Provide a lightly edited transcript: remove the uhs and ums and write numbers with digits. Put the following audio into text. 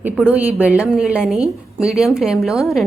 ఇప్పుడు ఈ బెల్లం నీళ్ళని మీడియం ఫ్లేమ్లో 2